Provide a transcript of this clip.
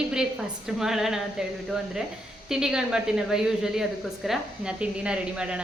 Breakfast ಮಾಡೋಣ ಅಂತ ಹೇಳ್ಬಿಟ್ಟು, ಅಂದರೆ ತಿಂಡಿಗಳು ಮಾಡ್ತೀನಲ್ವ ಯೂಶ್ವಲಿ, ಅದಕ್ಕೋಸ್ಕರ ನಾ ತಿಂಡಿನ ರೆಡಿ ಮಾಡೋಣ.